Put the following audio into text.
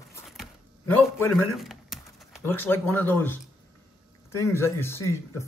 No, wait a minute. It looks like one of those things that you see the